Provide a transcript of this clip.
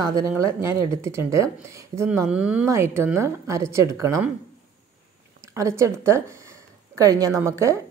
സാധനങ്ങൾ ഞാൻ എടുത്തിട്ടുണ്ട്. ഇത് നന്നായിട്ടൊന്ന് അരച്ചെടുക്കണം. അരച്ചെടുത്ത് കഴിഞ്ഞാൽ നമുക്ക്